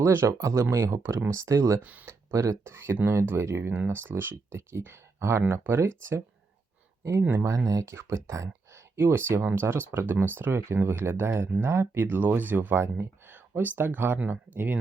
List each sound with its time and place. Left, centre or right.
0.1 s speech: right
1.8 s speech: right
2.0 s speech: right
4.9 s speech: right
5.6 s speech: right
7.2 s speech: right
7.4 s speech: right
9.0 s speech: right
13.0 s a sound: right
13.5 s speech: right